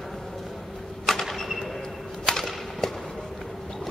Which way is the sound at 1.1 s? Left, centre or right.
Centre.